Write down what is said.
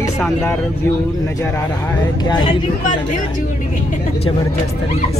शानदार व्यू नजर आ रहा है, क्या ही लुक लग रहा है, जबरदस्त तरीके।